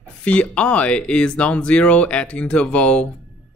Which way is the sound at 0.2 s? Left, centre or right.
Centre.